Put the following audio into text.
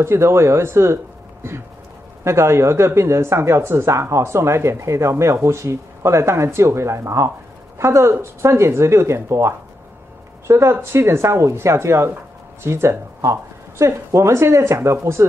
我记得我有一次，有一个病人上吊自杀，哈，送来点黑掉没有呼吸，后来当然救回来嘛，哈，他的酸碱值6点多啊，所以到7.35以下就要急诊了，哈。所以我们现在讲的不是。